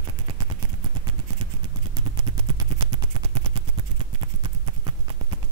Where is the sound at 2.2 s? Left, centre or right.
Centre.